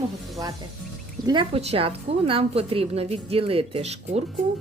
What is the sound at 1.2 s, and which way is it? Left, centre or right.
Speech, centre.